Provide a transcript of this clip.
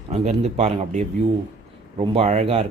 அங்கேருந்து பாருங்கள், அப்படியே வியூ ரொம்ப அழகாக.